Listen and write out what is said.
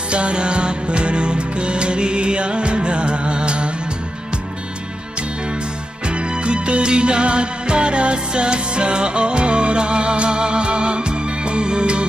Istana penuh keriangan, ku teringat pada seseorang. Oh.